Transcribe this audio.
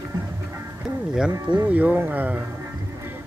Yan po yung